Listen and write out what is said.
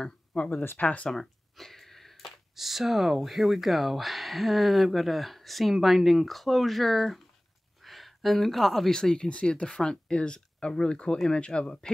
Or this past summer. So here we go. And I've got a seam binding closure. And obviously you can see at the front is a really cool image of a